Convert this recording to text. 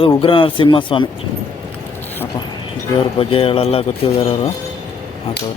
ಉಗ್ರ ನರಸಿಂಹ ಸ್ವಾಮಿ. ಅಪ್ಪ, ದೇವ್ರ ಬಗ್ಗೆ ಹೇಳೆಲ್ಲ ಗೊತ್ತಿಲ್ಲದವರು ಹಾಕವ್ರೆ.